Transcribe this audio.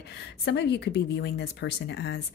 Some of you could be viewing this person as